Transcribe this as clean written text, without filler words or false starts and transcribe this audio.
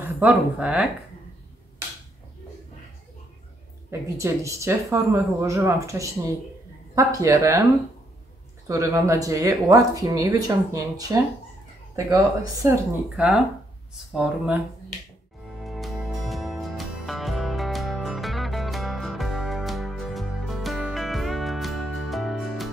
Borówek. Jak widzieliście, formę wyłożyłam wcześniej papierem, który, mam nadzieję, ułatwi mi wyciągnięcie tego sernika z formy.